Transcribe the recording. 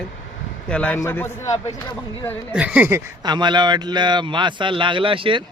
या लाईनमध्ये. अपेक्षा भंगी झालेली आहे. आम्हाला वाटलं मासा लागला असेल.